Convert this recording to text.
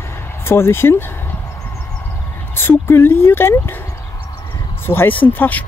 Vor sich hin zu gelieren. So heißt ein